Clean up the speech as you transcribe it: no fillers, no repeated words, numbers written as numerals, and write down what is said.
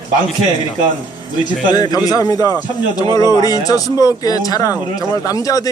많게 그러니까 우리 집사님들이 네, 감사합니다. 정말로 우리 인천 순복음교회 자랑, 정말 남자들.